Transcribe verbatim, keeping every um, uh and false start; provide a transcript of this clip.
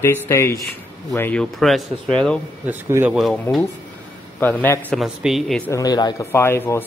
This stage, when you press the throttle, the scooter will move, but the maximum speed is only like five or